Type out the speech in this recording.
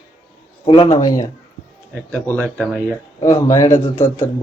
পোলা না মাইয়া? একটা পোলা একটা মাইয়া। ও, মাইয়াটা তো তোর।